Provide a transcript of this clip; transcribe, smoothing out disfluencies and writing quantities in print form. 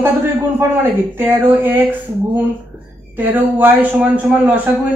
সংখ্যা দুটির গুণফল মানে কি 13x গুণ 13y সমান সমান লসাগু।